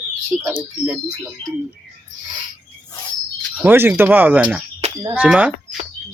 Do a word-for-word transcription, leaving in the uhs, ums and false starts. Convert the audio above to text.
শিকারে তুলে দিছিলাম তুমি। মহিষিং তো পাওয়া যায় না সীমা।